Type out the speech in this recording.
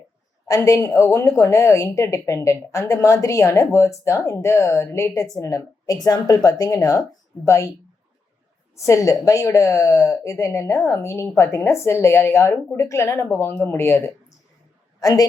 And then ஒன்றுக்கு ஒன்று interdependent, அந்த மாதிரியான வேர்ட்ஸ் தான் இந்த related synonym. Example பார்த்தீங்கன்னா பை, செல்லு. பையோட இது என்னென்னா மீனிங் பார்த்தீங்கன்னா செல்லு. யாரும் கொடுக்கலன்னா நம்ம வாங்க முடியாது. And then